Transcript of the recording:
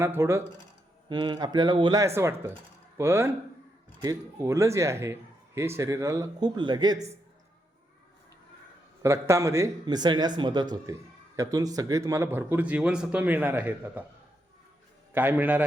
थोडं आपल्याला ओला आहे असं वाटतं, पण हे ओलं जे आहे हे शरीराला खूप लगेच रक्तामध्ये मिसळण्यास मदत होते. यातून सगळे तुम्हाला भरपूर जीवनसत्व मिळणार आहेत. आता काय मिळणार?